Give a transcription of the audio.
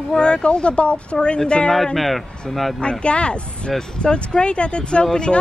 Work, all the bulbs are in there. It's a nightmare. It's a nightmare. I guess. Yes. So it's great that it's opening.